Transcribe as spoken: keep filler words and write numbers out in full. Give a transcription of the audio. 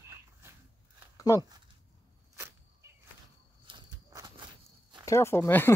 Come on. Careful, man.